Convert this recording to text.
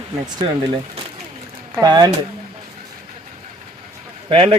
Next കണ്ടില്ലേ, pant.